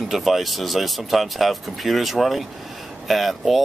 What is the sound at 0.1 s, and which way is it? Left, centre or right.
Speech, centre.